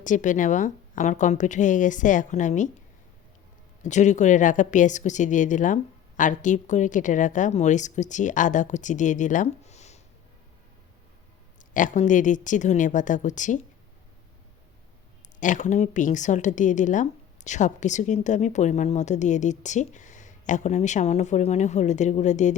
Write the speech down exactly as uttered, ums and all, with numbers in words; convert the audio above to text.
চেপে নেওয়া আমার কমপ্লিট হয়ে গেছে। এখন আমি ঝুরি করে রাখা পেঁয়াজ কুচি দিয়ে দিলাম, আর কিউব করে কেটে রাখা মরিচ কুচি, আদা কুচি দিয়ে দিলাম। এখন দিয়ে দিচ্ছি ধনিয়া পাতা কুচি। এখন আমি পিঙ্ক সল্ট দিয়ে দিলাম। সব কিছু কিন্তু আমি পরিমাণ মতো দিয়ে দিচ্ছি। এখন আমি সামান্য পরিমাণে হলুদের গুঁড়ো দিয়ে।